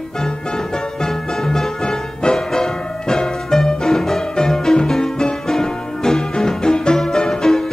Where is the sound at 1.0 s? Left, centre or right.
Centre.